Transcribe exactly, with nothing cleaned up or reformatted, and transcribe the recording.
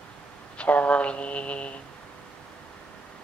For.